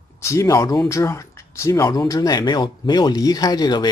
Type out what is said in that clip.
几秒钟之内没有离开这个位。